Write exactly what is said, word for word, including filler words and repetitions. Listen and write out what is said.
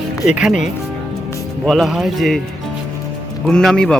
এখানে বলা হয় যে গুমনামি বাবা।